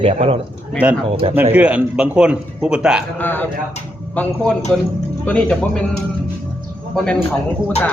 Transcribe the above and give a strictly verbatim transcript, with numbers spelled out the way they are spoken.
แบบมาแล้วนะ นั่น ออกแบบ นั่นคืออันบางคนผู้ปตะ อ่าบางคนตัวตัวนี้จะบ่เป็น บ่เป็นของคู่ตา